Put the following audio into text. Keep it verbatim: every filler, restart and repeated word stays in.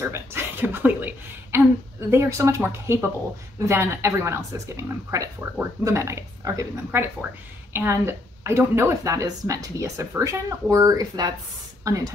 Servant completely. And they are so much more capable than everyone else is giving them credit for, or the men, I guess, are giving them credit for. And I don't know if that is meant to be a subversion or if that's unintentional.